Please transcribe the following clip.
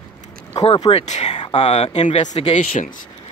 Corporate investigations.